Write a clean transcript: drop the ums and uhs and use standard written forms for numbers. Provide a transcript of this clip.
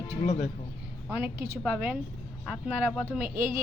দেখো। অনেক কিছু পাবেন। আপনারা প্রথমে এই যে।